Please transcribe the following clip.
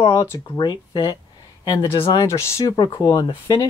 Overall, it's a great fit, and the designs are super cool, and the finish.